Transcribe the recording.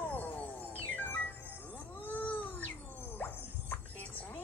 It's me.